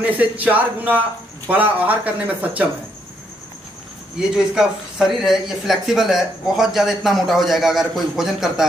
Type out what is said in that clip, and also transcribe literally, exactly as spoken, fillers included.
से चार गुना बड़ा आहार करने में सक्षम है। ये जो इसका शरीर है ये फ्लेक्सिबल है, बहुत ज़्यादा इतना मोटा हो जाएगा अगर कोई भोजन करता है।